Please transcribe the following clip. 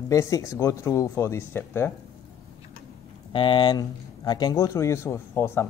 Basics go through for this chapter, and I can go through you for some.